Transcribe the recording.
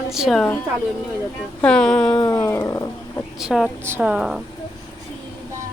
আচ্ছা। চালু এমনি হয়ে যেত। হ্যাঁ, আচ্ছা আচ্ছা।